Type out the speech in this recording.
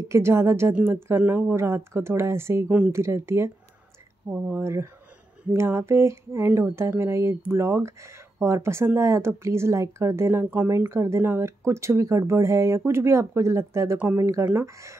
कि ज़्यादा जज मत करना, वो रात को थोड़ा ऐसे ही घूमती रहती है। और यहाँ पे एंड होता है मेरा ये ब्लॉग। और पसंद आया तो प्लीज़ लाइक कर देना, कमेंट कर देना। अगर कुछ भी गड़बड़ है या कुछ भी आपको लगता है तो कमेंट करना।